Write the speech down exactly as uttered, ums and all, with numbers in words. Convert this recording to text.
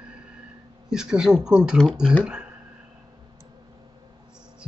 И скажем контрол R.